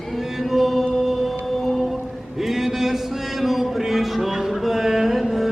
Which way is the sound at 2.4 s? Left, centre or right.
Centre.